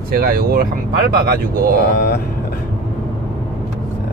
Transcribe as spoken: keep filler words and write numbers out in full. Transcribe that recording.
제가 요걸 한번 밟아가지고. 아.